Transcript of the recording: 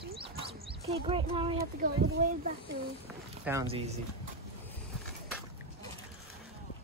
Okay, great. Now I have to go all the way to the bathroom. Sounds easy.